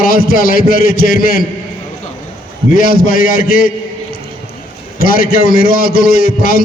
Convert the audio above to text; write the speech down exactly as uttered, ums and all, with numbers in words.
రాష్ట్ర library chairman Riyaz భాయ్ గారికి, కార్యక్రమ నిర్వాహకులు, ఈ ప్రాంత.